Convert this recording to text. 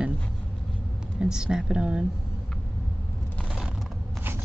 And snap it on.